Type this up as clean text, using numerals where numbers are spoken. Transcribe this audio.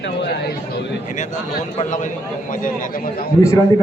Loan पडला पाहिजे मजा नाही तर मग. विश्रांती.